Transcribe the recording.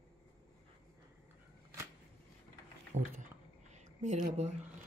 Orada. Merhaba.